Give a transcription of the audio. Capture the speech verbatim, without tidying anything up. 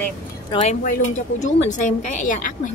Rồi em quay luôn cho cô chú mình xem cái gian ắt này.